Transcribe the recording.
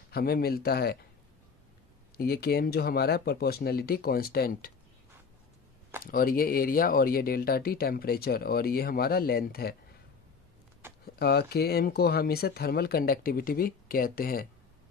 हमें मिलता है। ये Km जो हमारा प्रोपोर्शनलिटी कांस्टेंट, और ये एरिया और ये delta T temperature और ये हमारा लेंथ है। Km को हम इसे थर्मल कंडक्टिविटी भी कहते हैं।